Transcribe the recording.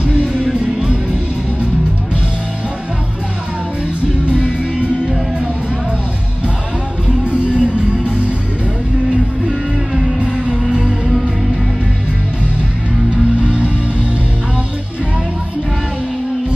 I'm a kite flying.